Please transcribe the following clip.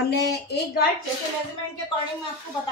हमने एक गांठ जैसे मेजरमेंट के अकॉर्डिंग मैं आपको बता।